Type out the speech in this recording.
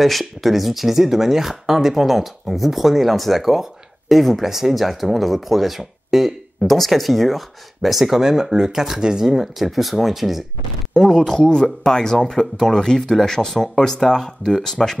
De les utiliser de manière indépendante. Donc vous prenez l'un de ces accords et vous placez directement dans votre progression. Et dans ce cas de figure, c'est quand même le 4 dièse dim qui est le plus souvent utilisé. On le retrouve par exemple dans le riff de la chanson All Star de Smash.